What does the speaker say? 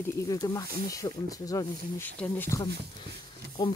Die Igel gemacht und nicht für uns. Wir sollten sie nicht ständig drin rum.